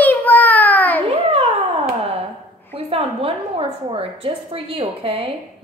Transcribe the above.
One! Yeah! We found one more for her, just for you, okay?